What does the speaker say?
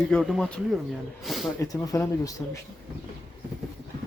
Gördüğümü hatırlıyorum yani. Hatta Ethem'e falan da göstermiştim.